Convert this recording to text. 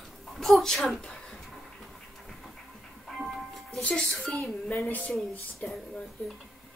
Poor chump. There's just three menacingly staring at you.